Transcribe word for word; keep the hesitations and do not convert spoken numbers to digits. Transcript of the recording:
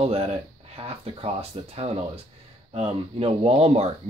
That at half the cost that Tylenol is. Um, you know, Walmart.